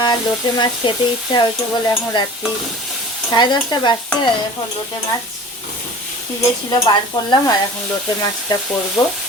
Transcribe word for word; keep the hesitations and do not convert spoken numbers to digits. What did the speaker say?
লোটে মাছ খেতে ইচ্ছা হয়েছে বলে এখন রাত্রি সাড়ে দশটা বাজছে, আর এখন লোটে মাছ ফ্রিজে ছিল, বার করলাম, আর এখন লোটে মাছটা করব।